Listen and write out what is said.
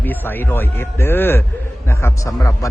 วิสัยร้อยเอ็ดเด้อนะครับ สำหรับวัน